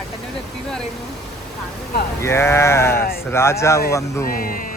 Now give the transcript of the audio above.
Yes, രാജാവ് വന്നു.